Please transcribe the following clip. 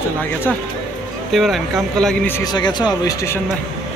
लागेको छ। त्यही भएर हामी कामको लागि निस्किसकेका छौँ। अब स्टेसनमा।